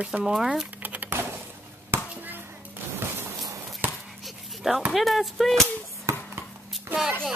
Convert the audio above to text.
Some more. Don't hit us, please.